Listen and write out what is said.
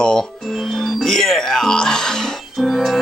Yeah!